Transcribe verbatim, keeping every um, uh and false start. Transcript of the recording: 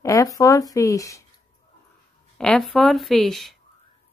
F for fish. F for fish.